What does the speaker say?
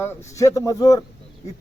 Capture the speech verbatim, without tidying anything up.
शेतमजूर.